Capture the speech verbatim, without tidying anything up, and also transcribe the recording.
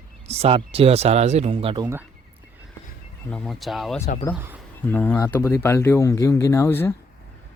સાત જેવા સારા છે ટૂંકા ટૂંકા. અને આમાં ચા આવે છે આપણો. અને આ તો બધી પાલટીઓ ઊંઘી ઊંઘીને આવે છે.